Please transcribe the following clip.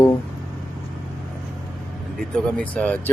Nandito kami sa